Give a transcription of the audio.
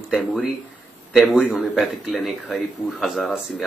Taimuri, Taimuri homeopathic clinic, Haripur, Hazara.